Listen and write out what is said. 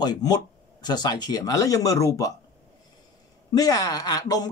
ឲ្យមុតសរសៃឈាម។ ឥឡូវយើងមើលរូបនេះ អាដុំ។